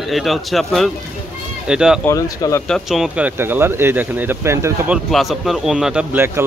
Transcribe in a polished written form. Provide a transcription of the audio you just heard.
এটা হচ্ছে আপনার, এটা অরেঞ্জ কালারটা চমৎকার একটা কালার। এই দেখেন, এটা প্যান্টের কাপড় প্লাস আপনার ওড়নাটা ব্ল্যাক কালার।